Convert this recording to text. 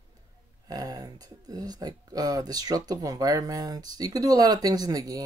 And this is like destructible environments. You could do a lot of things in the game.